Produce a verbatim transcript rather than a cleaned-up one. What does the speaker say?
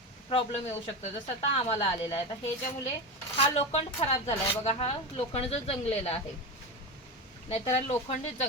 Problem येऊ शकतो, जसं आता आम्हाला आलेला आहे. तर हे ज्या मुले हा लोखंड खराब झाला आहे बघा, हा लोखंड जो जंगलेला आहे, नाहीतर हा लोखंड जंग.